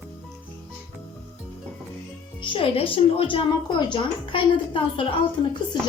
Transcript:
Şöyle şimdi ocağıma koyacağım. Kaynadıktan sonra altını kısacağım.